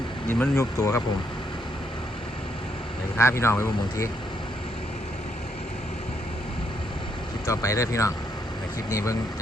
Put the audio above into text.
ดินมันยุบตัวครับผม เดี๋ยวพาพี่น้องไปเบิ่งหมองที่ คลิปต่อไปเด้อพี่น้องแต่คลิปนี้เบิ่ง